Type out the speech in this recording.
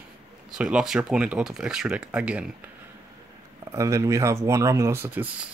So it locks your opponent out of extra deck again. And then we have 1 Romulus that is